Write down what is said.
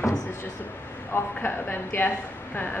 This is just an offcut of MDF.